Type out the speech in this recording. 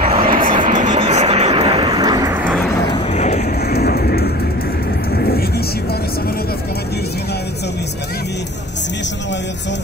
В 50 метров. Ведущий пары самолетов командир звена авиационной эскадрильи смешанного авиационного.